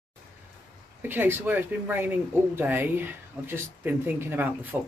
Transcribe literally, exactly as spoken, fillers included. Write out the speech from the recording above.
Okay, so where it's been raining all day, I've just been thinking about the fog.